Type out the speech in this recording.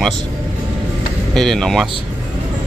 Más. Miren nomás.